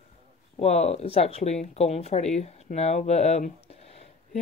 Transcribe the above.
Well, it's actually Golden Freddy now, but.